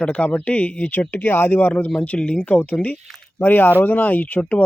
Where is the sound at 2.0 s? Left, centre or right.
Left.